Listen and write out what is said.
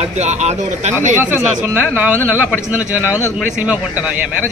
அதோட தன்மை அதுதான் சார் நான் சொன்னேன். நான் வந்து நல்லா படிச்சிருந்தேன்னு வச்சுக்கோங்க. நான் வந்து அதுக்கு முன்னாடி சினிமா பண்ணிட்டேன். நான் என் மேரேஜ்.